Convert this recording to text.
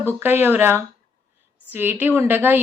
Book అయ్యావురా. Sweety ఉండగా.